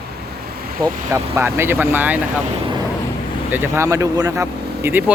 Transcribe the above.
พบกับบาทแม่เจ้าพันไม้นะครับ เดี๋ยวจะพามาดูนะครับ อิทธิพล